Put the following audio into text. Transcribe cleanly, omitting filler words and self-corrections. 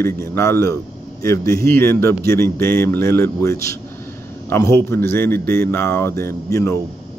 Again. Now look, if the Heat end up getting Dame Lillard, which I'm hoping is any day now, then, you know,